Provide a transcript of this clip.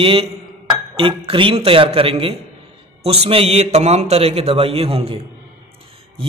ये एक क्रीम तैयार करेंगे, उसमें ये तमाम तरह के दवाइयाँ होंगे।